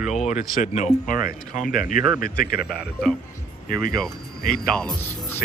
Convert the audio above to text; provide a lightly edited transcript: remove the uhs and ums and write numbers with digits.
Lord, it said no. All right, calm down. You heard me thinking about it, though. Here we go. $8.